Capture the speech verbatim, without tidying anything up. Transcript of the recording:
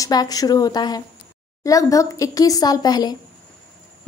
Back शुरू होता है, लगभग इक्कीस साल पहले।